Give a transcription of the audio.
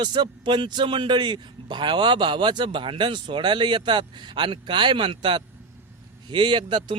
कसं पंचमंडळी भावा भावाचं भांडण सोडायला येतात आणि काय म्हणतात हे एकदा.